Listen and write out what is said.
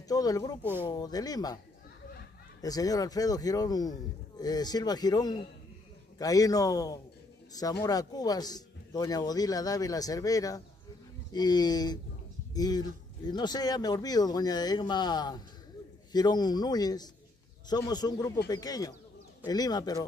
Todo el grupo de Lima, el señor Alfredo Girón, Silva Girón, Caíno Zamora Cubas, doña Odila Dávila Cervera y no sé, ya me olvido, doña Egma Girón Núñez. Somos un grupo pequeño en Lima, pero